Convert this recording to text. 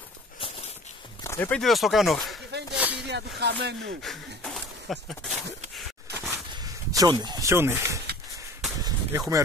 Επίτηδες το κάνω. Εκεί φαίνεται η εμπειρία του χαμένου. Χιόνι, χιόνι. Έχουμε.